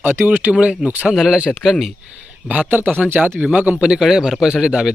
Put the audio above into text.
अतिवृष्टीमुळे नुकसान झालेल्या शेतकऱ्यांनी 72 तासांच्या आत विमा कंपनीकडे भरपाईसाठी दावे.